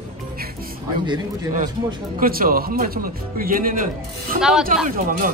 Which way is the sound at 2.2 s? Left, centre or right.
Right.